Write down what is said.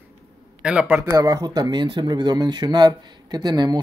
En la parte de abajo también se me olvidó mencionar que tenemos